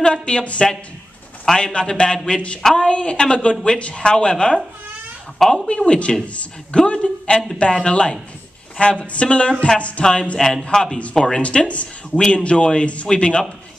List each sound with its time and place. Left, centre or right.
0.0 s speech: centre
1.4 s a man's voice: centre
2.9 s speech: left
5.4 s speech: centre
5.9 s a man's voice: left
11.4 s speech: left